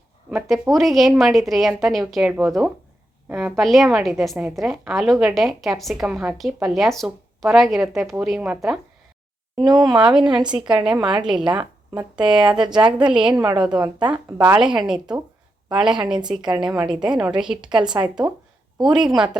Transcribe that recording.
ಮತ್ತು ಪೂರಿಗೆ ಏನು ಮಾಡಿದ್ರಿ ಅಂತ ನೀವು ಕೇಳ್ಬೋದು. ಪಲ್ಯ ಮಾಡಿದ್ದೆ ಸ್ನೇಹಿತರೆ. ಆಲೂಗಡ್ಡೆ ಕ್ಯಾಪ್ಸಿಕಮ್ ಹಾಕಿ ಪಲ್ಯ ಸೂಪರಾಗಿರುತ್ತೆ ಪೂರಿಗೆ ಮಾತ್ರ. ಇನ್ನು ಮಾವಿನ ಹಣ್ಣು ಸೀಕರಣೆ ಮಾಡಲಿಲ್ಲ. ಮತ್ತು ಅದರ ಜಾಗದಲ್ಲಿ ಏನು ಮಾಡೋದು ಅಂತ ಬಾಳೆಹಣ್ಣಿತ್ತು, ಬಾಳೆಹಣ್ಣಿನ ಸೀಕರಣೆ ಮಾಡಿದ್ದೆ. ನೋಡಿರಿ, ಹಿಟ್ಟು ಕಲಸಾಯಿತು. ಪೂರಿಗೆ ಮಾತ್ರ.